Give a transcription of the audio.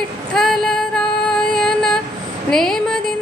ವಿಠ್ಠಲರಾಯನ ನೇಮದಿಂದ.